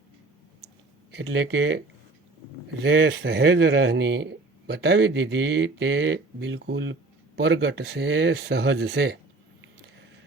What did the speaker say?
એટલે કે જે સહેજ રહની બતાવી દીધી તે બિલકુલ પ્રગટ છે, સહજ છે.